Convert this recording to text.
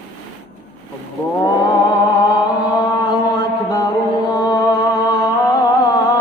الله أكبر.